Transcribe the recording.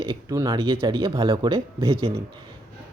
একটু নাড়িয়ে চাড়িয়ে ভালো করে ভেজে নিন।